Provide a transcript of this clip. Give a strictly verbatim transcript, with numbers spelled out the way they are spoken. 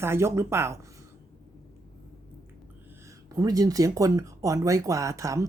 ทายกหรือเปล่า ผมได้ยินเสียงคนอ่อนวัยกว่าถาม